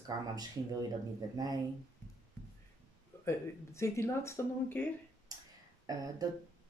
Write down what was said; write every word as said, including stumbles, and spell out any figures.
Elkaar, maar misschien wil je dat niet met mij. Uh, zeg die laatste nog een keer? Uh, dat.